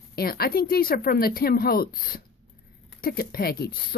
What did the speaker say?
And I think these are from the Tim Holtz ticket package.